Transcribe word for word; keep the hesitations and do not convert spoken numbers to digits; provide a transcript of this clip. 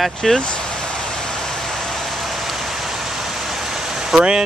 Hatches. Brand